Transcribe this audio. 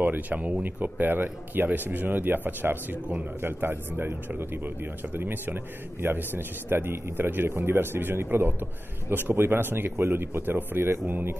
Diciamo, unico per chi avesse bisogno di affacciarsi con realtà aziendali di un certo tipo, di una certa dimensione, quindi avesse necessità di interagire con diverse divisioni di prodotto. Lo scopo di Panasonic è quello di poter offrire un'unica